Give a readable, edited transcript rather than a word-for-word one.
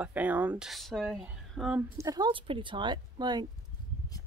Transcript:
I found. So it holds pretty tight. Like,